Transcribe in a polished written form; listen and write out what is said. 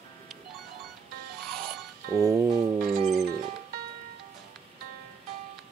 おー。